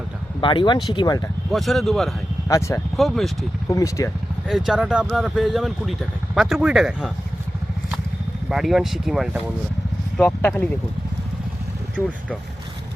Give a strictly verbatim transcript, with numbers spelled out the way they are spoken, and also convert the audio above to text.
বাড়ি ওয়ান সিকি মালটা। বছরে দুবার হয়। আচ্ছা। খুব মিষ্টি। খুব মিষ্টি হয়। এই চারাটা আপনারা পেয়ে যাবেন কুড়ি টাকায়। মাত্র কুড়ি টাকায়? হ্যাঁ। বাড়ি ওয়ান সিকি মালটা বন্ধুরা, স্টকটা খালি দেখুন, প্রচুর স্টক।